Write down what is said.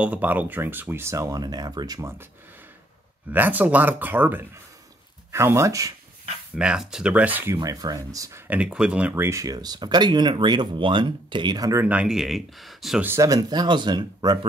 The bottled drinks we sell on an average month. That's a lot of carbon. How much? Math to the rescue, my friends, and equivalent ratios. I've got a unit rate of 1 to 898, so 7,000